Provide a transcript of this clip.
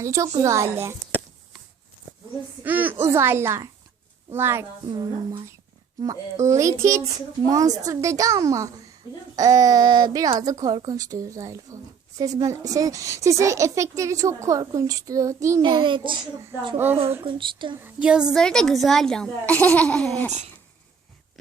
Çok güzeldi. Uzaylılar. Little Monster dedi ama biraz da korkunçtu uzaylı falan. Sesi efektleri çok korkunçtu, değil mi? Evet. Çok korkunçtu. Yazıları da güzeldi ama. Evet.